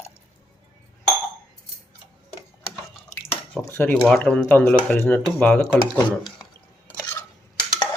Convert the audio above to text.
ఒకసారి వాటర్ అంతా అందులో కలిసినట్టు బాగా కలుపుకుందాం.